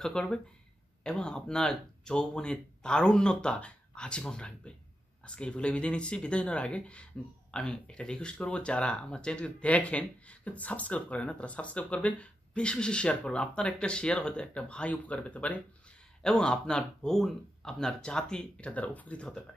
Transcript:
করবে এবং আপনার যৌবনের তারুণ্যতা আজীবন রাখবে। আজকে এই বলে বিদায় নিচ্ছি। বিদায় নেওয়ার আগে আমি একটা রিকোয়েস্ট করবো, যারা আমার চ্যানেলটি দেখেন কিন্তু সাবস্ক্রাইব করেন না, তারা সাবস্ক্রাইব করবেন, বেশি বেশি শেয়ার করবেন। আপনার একটা শেয়ার হয়তো একটা ভাই উপকার পেতে পারে এবং আপনার বোন, আপনার জাতি এটা দ্বারা উপকৃত হতে পারে।